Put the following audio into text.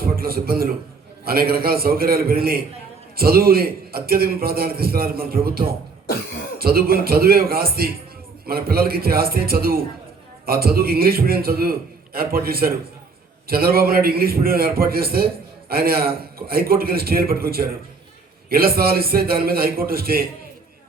Hospital సిబ్బందులు అనేక రకాల సౌకర్యాలు పెరిగి చదువుని అత్యధిక ప్రాధాన్యత ఇస్తున్నారు మన ప్రభుత్వం. చదువే ఒక ఆస్తి, మన పిల్లలకి ఇచ్చే ఆస్తి చదువు. ఆ చదువుకి ఇంగ్లీష్ మీడియం చదువు ఏర్పాటు చేశారు. చంద్రబాబు నాయుడు ఇంగ్లీష్ మీడియం ఏర్పాటు చేస్తే ఆయన హైకోర్టుకి వెళ్ళి స్టేలు పట్టుకొచ్చారు. ఇళ్ల స్థలాలు ఇస్తే దాని మీద high court stay.